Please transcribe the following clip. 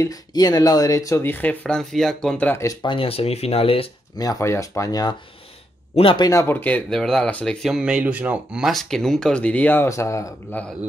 Y en el lado derecho dije Francia contra España en semifinales. Me ha fallado España. Una pena porque de verdad la selección me ha ilusionado más que nunca, os diría. O sea,